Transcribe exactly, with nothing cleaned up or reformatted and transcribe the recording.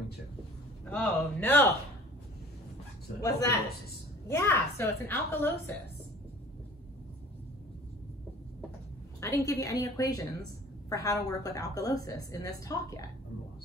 To. Oh no. It's an What's that? Alkalosis. Yeah, so it's an alkalosis. I didn't give you any equations for how to work with alkalosis in this talk yet. I'm lost.